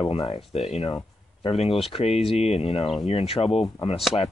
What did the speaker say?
knife that, you know, if everything goes crazy and, you know, you're in trouble, I'm going to slap